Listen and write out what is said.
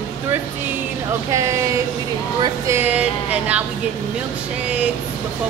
Thrifting, okay? We did thrifted, and now we getting milkshakes before.